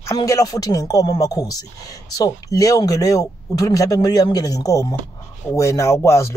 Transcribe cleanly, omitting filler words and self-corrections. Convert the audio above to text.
Amukelwa futhi ngenkomo amakhosi. So leyo ngeleyo uthola mhlawumbe kumele uyamukele ngenkomo, wena awukwazi.